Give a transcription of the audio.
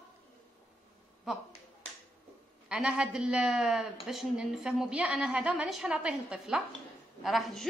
Bon، أنا هاد باش نفهموا bien، أنا هذا مانيش حنعطيه للطفله، راه.